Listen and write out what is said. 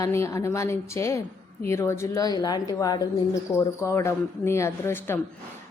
అని అనుమానించే ఈ రోజుల్లో ఇలాంటి వాడు నిన్ను కోరుకోవడం నీ అదృష్టం.